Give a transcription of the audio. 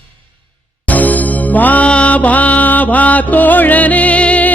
வா வா வா தோழனே.